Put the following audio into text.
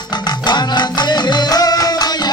வணங்குகிறோம்.